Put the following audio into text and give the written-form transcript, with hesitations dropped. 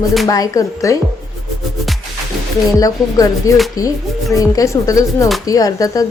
मधून बाय करतोय. ट्रेनला खूप गर्दी होती, ट्रेन काही सुटतच नव्हती. अर्धा तास.